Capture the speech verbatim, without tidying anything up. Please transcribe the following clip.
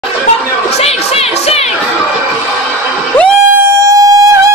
Shake, shake, shake!